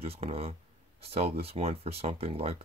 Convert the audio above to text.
Just gonna sell this one for something like